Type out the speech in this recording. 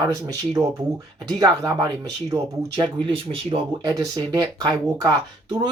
မရှိတော့ဘူး၊အဓိကကစားသမားတွေမရှိတော့ဘူး၊ Jack Grealish မရှိတော့ဘူး၊ Ederson နဲ့ Kyle Walker သူတို့